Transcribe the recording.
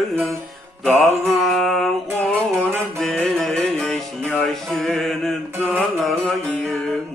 Daha 15 yaşındayım.